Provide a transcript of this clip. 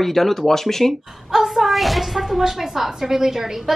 Are you done with the washing machine? Oh, sorry. I just have to wash my socks. They're really dirty. But